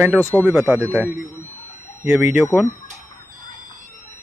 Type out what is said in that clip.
उसको भी बता देता है। ये वीडियोकॉन।